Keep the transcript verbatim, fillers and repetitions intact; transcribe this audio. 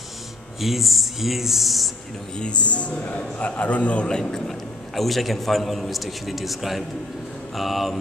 He's, he's, you know, he's, I, I don't know, like, I wish I can find one words to actually describe. Um,